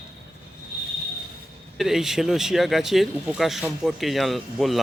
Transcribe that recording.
এই সেলোসিয়া গাছের উপকার সম্পর্কে বললাম।